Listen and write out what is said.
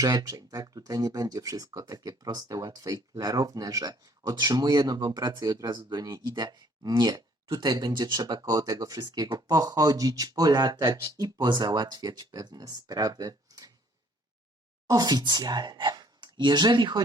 Wyrzeczeń, tak? Tutaj nie będzie wszystko takie proste, łatwe i klarowne, że otrzymuję nową pracę i od razu do niej idę. Nie. Tutaj będzie trzeba koło tego wszystkiego pochodzić, polatać i pozałatwiać pewne sprawy oficjalne. Jeżeli chodzi